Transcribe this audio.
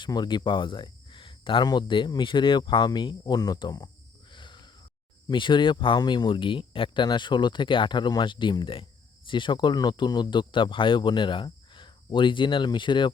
মুরগি পাওয়া যায়, তার মধ্যে মিশরীয় ফাওমি অন্যতম। মিশরীয় ফাওমি মুরগি একটানা 16 থেকে 18 মাস ডিম দেয়। যে সকল নতুন উদ্যোক্তা ভাই বোনেরা অরিজিনাল মিশরীয়